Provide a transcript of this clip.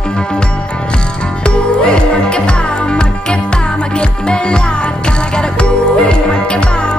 Ooh, ma che ba, ma che ba, ma che bella. Can I get a ooh, ma che ba?